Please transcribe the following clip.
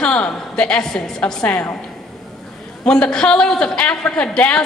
Become the essence of sound. When the colors of Africa dazzle.